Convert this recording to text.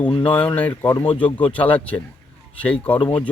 উন্নয়নের কর্মযজ্ঞ চালাচ্ছেন, সেই কর্মযজ্ঞ।